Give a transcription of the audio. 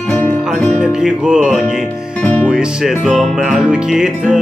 Αν με πληγώνει που είσαι εδώ με αλλού.